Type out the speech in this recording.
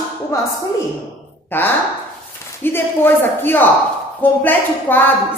o masculino, tá? E depois aqui, ó, complete o quadro.